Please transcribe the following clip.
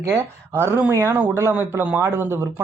அருமையான உடல் அமைப்பில் மாடு வந்து விற்பனை.